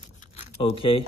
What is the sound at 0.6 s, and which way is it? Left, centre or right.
Speech, centre.